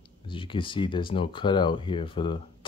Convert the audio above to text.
As you can see, there's no cutout here for the